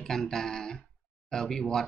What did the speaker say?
កាន់តែវិវត្ត។